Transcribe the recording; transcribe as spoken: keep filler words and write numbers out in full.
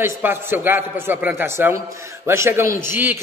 Espaço para o seu gato, para sua plantação. Vai chegar um dia que